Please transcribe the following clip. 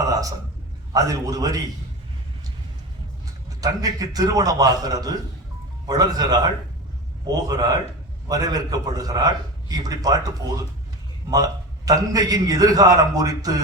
கண்ணதாசன். அதில் ஒரு வரி, தங்கைக்கு திருமணமாகிறது, வளர்கிறாள், போகிறாள், வரவேற்கப்படுகிறாள், இப்படி பாட்டு போகுது. தங்கையின் எதிர்காலம் குறித்து.